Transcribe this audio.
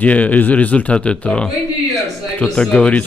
Где результат этого? Кто-то говорит,